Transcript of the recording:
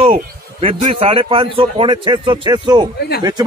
बेदुई 550, 575, 600, 600।